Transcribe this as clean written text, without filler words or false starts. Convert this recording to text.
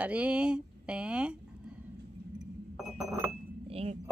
네.